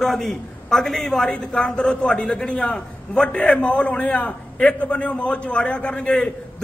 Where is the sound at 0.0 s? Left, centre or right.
Centre.